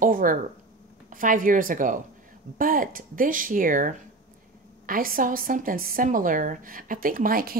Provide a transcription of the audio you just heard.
Over 5 years ago. But this year, I saw something similar. I think mine came.